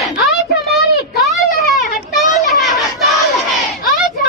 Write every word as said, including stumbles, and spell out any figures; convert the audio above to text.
आज हमारी कॉल है, हड़ताल है, हड़ताल है। आज।